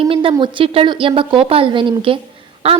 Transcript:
ನಿಮ್ಮಿಂದ ಮುಚ್ಚಿಟ್ಟಳು ಎಂಬ ಕೋಪ ಅಲ್ವೇ ನಿಮಗೆ? ಆ?